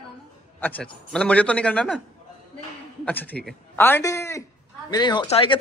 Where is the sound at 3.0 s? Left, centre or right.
Centre.